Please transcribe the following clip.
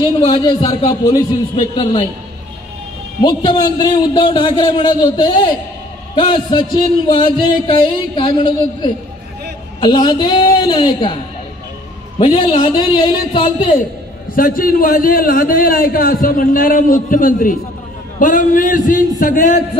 सचिन वाजे सारखा police inspector नाही. मुख्यमंत्री उद्धव ठाकरे म्हणत होते का सचिन वाजे काही काय म्हणत होते, लादेन आहे का? म्हणजे लादेन यायला चालते, सचिन वाजे लादेन आहे का असं म्हणणारा मुख्यमंत्री. परमवीर सिंग सगळ्यात.